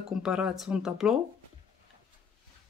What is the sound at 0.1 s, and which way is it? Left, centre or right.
Speech, centre.